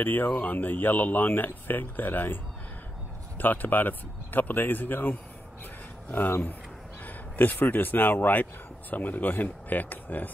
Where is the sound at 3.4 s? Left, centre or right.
Left.